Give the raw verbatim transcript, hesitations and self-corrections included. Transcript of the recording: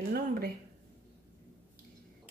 El nombre.